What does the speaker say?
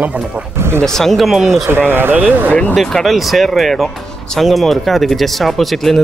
பண்ண போகிறோம். இந்த சங்கமம்னு சொல்கிறாங்க, அதாவது ரெண்டு கடல் சேர்ற இடம் சங்கமம் இருக்குது. அதுக்கு ஜஸ்ட் ஆப்போசிட்லேருந்து.